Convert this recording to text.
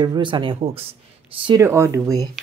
Roots and a hooks. Pseudo all the way.